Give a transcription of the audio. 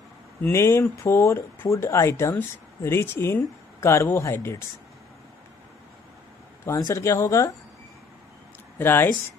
Name 4 food items rich in carbohydrates. तो answer क्या होगा? Rice.